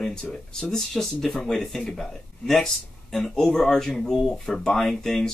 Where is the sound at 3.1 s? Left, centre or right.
Centre.